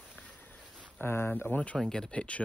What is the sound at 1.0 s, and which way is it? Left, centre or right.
Speech, left.